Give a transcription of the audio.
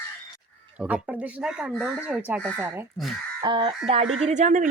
Okay. അപ്രതീക്ഷിതമായി കണ്ടോണ്ട് ചോദിച്ചാട്ടോ സാറേ, ഡാഡി ഗിരിജ എന്ന്.